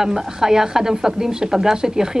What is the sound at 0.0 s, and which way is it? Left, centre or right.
Speech, centre.